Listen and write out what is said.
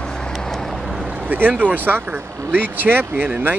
The indoor soccer league champion in